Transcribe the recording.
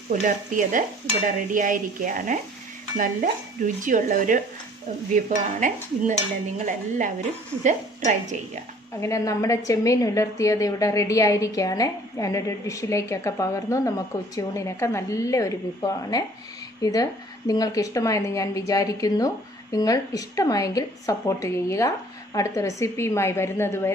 ഉലർത്തിയത് ഇവിടെ റെഡിയായിരിക്കുകയാണ്. നല്ല രുചിയുള്ള ഒരു വിഭവമാണ്. ഇന്ന് തന്നെ നിങ്ങളെല്ലാവരും ഇത് ട്രൈ ചെയ്യുക. അങ്ങനെ നമ്മുടെ ചെമ്മീൻ ഉലർത്തിയത് ഇവിടെ റെഡിയായിരിക്കുകയാണ്. ഞാനൊരു ഡിഷിലേക്കൊക്കെ പകർന്നു. നമുക്ക് ഉച്ചയൂണിനൊക്കെ നല്ലൊരു വിഭവമാണ് ഇത്. നിങ്ങൾക്കിഷ്ടമായെന്ന് ഞാൻ വിചാരിക്കുന്നു. നിങ്ങൾ ഇഷ്ടമായെങ്കിൽ സപ്പോർട്ട് ചെയ്യുക. അടുത്ത റെസിപ്പിയുമായി വരുന്നതുവരെ.